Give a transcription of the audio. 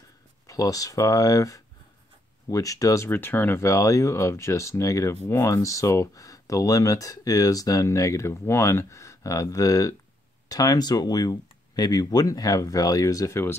plus 5, which does return a value of just negative 1, so the limit is then negative 1. The times that we maybe wouldn't have a value is if it was